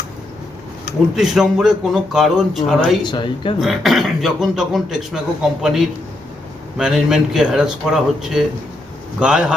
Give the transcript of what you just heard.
29 নম্বরে কোনো কারণ ছাড়াই আচ্ছা, এই কারণে। যখন তখন টেক্সম্যাকো কোম্পানির ম্যানেজমেন্টকে হ্যারাস করা হচ্ছে, গায়ে হাত।